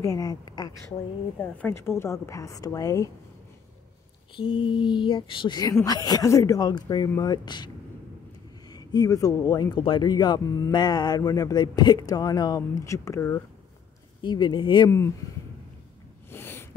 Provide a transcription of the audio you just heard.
Then actually, the French bulldog who passed away, he actually didn't like other dogs very much. He was a little ankle biter. He got mad whenever they picked on Jupiter. Even him.